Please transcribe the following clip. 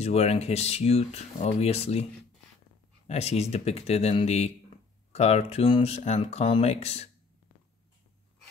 He's wearing his suit, obviously, as he's depicted in the cartoons and comics.